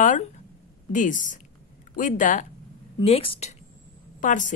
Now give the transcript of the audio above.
Learn this with the next parcel.